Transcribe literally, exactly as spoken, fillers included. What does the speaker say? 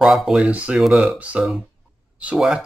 properly and sealed up. So, so I